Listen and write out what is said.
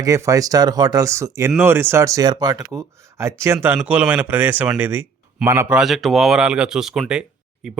అలాగే 5 star hotels, ఎన్నో resorts ఏర్పాటుకు అత్యంత అనుకూలమైన ప్రదేశం అండి ఇది. మన ప్రాజెక్ట్ ఓవరాల్గా చూసుకుంటే ఇప్పుడు.